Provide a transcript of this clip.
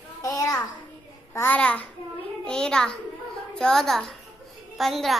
13, 12, 13, 14, 15।